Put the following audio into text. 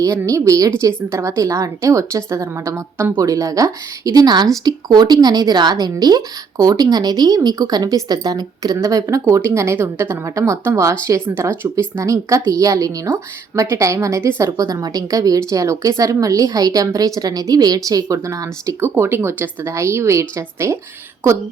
లేయర్ని వేడి చేసిన తర్వాత ఇలా అంటే వచ్చేస్తుంది అనమాట మొత్తం పొడిలాగా. ఇది non stick coating అనేది రాదండి. కోటింగ్ అనేది మీకు కనిపిస్తుంది, దాని క్రింద వైపున కోటింగ్ అనేది ఉంటుంది అనమాట. మొత్తం వాష్ చేసిన తర్వాత చూపిస్తున్నాను. ఇంకా తీయాలి నేను, బట్ టైం అనేది సరిపోదు అనమాట. ఇంకా వేడి చేయాలి. ఒకేసారి మళ్ళీ హై టెంపరేచర్ అనేది వేడి చేయకూడదు. Non stick coating వచ్చేస్తుంది హై వేడి చేస్తే. కొద్ది.